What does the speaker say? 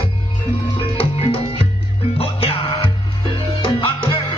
Oh ya.